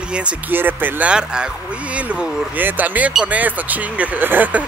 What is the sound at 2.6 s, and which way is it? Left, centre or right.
Speech, right.